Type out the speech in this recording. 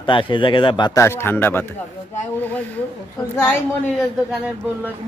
বাতাস, এই জায়গায় যা বাতাস, ঠান্ডা বাতাস। যাই মনিরের দোকানের বললো।